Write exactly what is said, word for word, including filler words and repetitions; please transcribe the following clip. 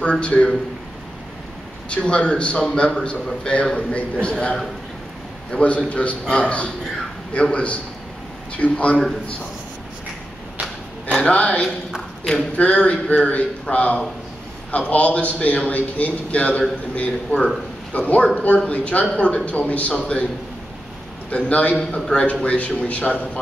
Referred to, two hundred and some members of a family made this happen. It wasn't just us. It was two hundred and some. And I am very, very proud how all this family came together and made it work. But more importantly, John Corbett told me something the night of graduation. We shot the